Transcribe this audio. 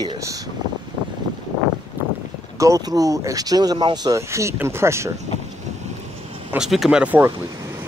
Go through extreme amounts of heat and pressure. I'm speaking metaphorically.